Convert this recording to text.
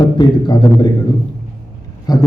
25 ಕಾದಂಬರಿಗಳು.